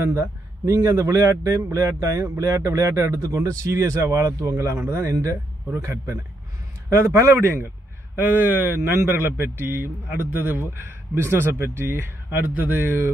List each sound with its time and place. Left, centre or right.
0.0 s a man's voice: right